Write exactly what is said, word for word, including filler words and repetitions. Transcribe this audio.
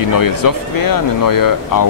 Die neue Software, eine neue